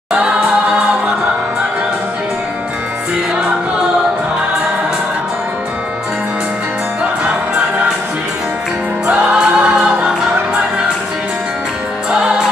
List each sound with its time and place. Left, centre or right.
0.1 s choir: centre
9.0 s music: centre